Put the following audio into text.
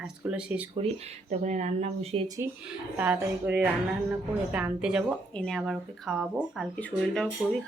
কাজগুলো শেষ করি, তখন রান্না বসিয়েছি, তাড়াতাড়ি করে রান্না রান্না করে ওকে আনতে যাব, এনে আবার ওকে খাওয়াবো। কালকে শরীরটাও খুবই।